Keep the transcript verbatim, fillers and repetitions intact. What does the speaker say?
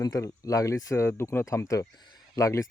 नंतर लागलीच अ, दुखणं थांबतं लागलीच.